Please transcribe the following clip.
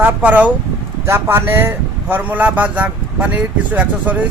তারপরেও জাপানের ফর্মুলা বা জাপানির কিছু অ্যাক্সেসরিজ।